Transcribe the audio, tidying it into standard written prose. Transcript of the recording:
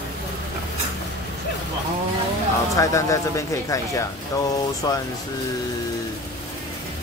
好，菜单在这边可以看一下，都算是。